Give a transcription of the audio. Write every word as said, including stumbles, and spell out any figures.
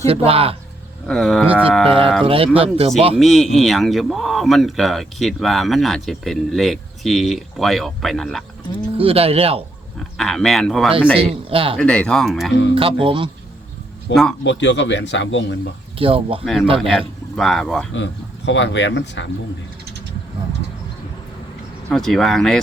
คิดว่า เออ มันสิแปลตัวใดเพิ่มเติมบ่ มันสิมีอีหยังอยู่บ่มันก็คิดว่ามันน่าจะเป็นเลขที่ปล่อยออกไปนั่นล่ะ คือได้แล้ว อ่าแม่นเพราะว่ามันได้ สิ่งอ่า มันได้ท่องไหม ครับผม บ่ เนาะ บ่เกี่ยวกับแหวนสามวงแม่นบ่ เกี่ยวบ่ แม่นบ่แอดว่าบ่ เออเพราะว่าแหวนมันสามวงนี่ เฮาสิวางใน